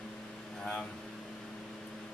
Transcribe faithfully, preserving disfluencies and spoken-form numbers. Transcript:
Um,